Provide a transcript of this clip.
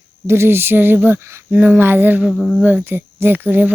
দুরূদ শরীফ নমাজের যে কোনো।